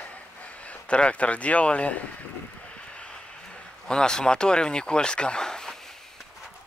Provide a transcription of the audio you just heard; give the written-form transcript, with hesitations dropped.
Трактор делали. У нас в моторе в Никольском.